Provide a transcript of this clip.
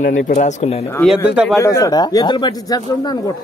ఇప్పుడు రాసుకున్నాను. ఈ ఎద్దులతో పాటు వస్తాడా? ఎద్దులు పట్టించేస్తుంది అనుకో.